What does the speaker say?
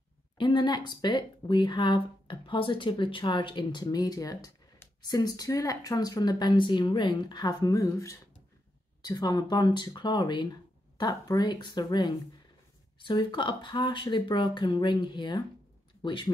In the next bit, we have a positively charged intermediate. Since two electrons from the benzene ring have moved to form a bond to chlorine, that breaks the ring. So we've got a partially broken ring here, which